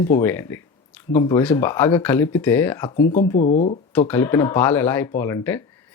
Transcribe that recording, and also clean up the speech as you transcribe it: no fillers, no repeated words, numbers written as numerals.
పువ్వు వేయండి. కుంకుమ పువ్వు వేసి బాగా కలిపితే ఆ కుంకుమ పువ్వుతో కలిపిన పాలు ఎలా అయిపోవాలంటే